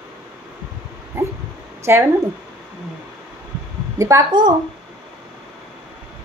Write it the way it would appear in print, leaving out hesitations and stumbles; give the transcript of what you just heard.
हैं? चाय बना दूँ? दीपाकू।